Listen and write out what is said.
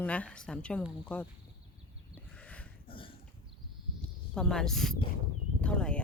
นะ3 ชั่วโมงก็ ประมาณ เท่าไหร่อะ